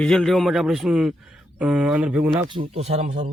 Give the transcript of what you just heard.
Result લેવા માટે આપણે શું અંદર ભેગું નાખશું તો સારામાં સારું.